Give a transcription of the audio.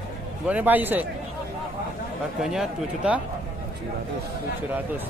Nggone payu sih. Harganya 2 juta 700.